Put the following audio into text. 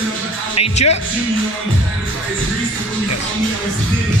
Eentje. Yes.